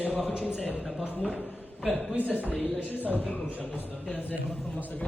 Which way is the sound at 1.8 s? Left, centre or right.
Centre.